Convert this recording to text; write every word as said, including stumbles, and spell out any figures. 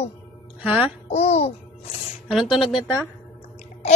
Ha? U. Anong tunog nito?